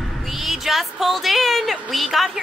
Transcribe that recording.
We just pulled in. We got here.